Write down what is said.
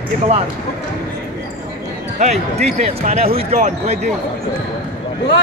Get Bellotti. Hey, defense, find out who he's guarding. Play D.